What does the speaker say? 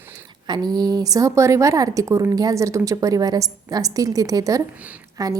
आणि सहपरिवार आरती करून घ्या जर तुमचे परिवार असतील तिथे तर. आणि.